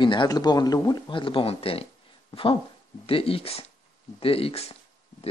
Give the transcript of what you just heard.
بين هاد ال borne الأول وهاد ال borne الثاني، مفهوم؟ dx dx.